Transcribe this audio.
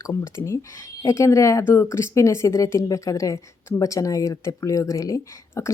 ಇಟ್ಕೊಂಡ್ಬಿಡ್ತೀನಿ. ಯಾಕೆಂದರೆ ಅದು ಕ್ರಿಸ್ಪಿನೆಸ್ ಇದ್ದರೆ ತಿನ್ನಬೇಕಾದ್ರೆ ತುಂಬ ಚೆನ್ನಾಗಿರುತ್ತೆ ಪುಳಿಯೋಗರೆಲಿ.